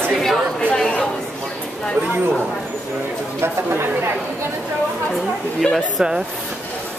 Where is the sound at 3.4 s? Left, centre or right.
Right.